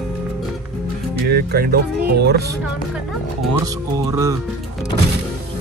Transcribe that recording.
ये kind of horse और।